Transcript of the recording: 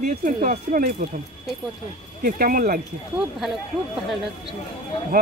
দিয়েছিলেন তো আসছিলেন এই প্রথম? এই প্রথম। কেমন লাগছে? খুব ভালো, খুব ভালো লাগছে।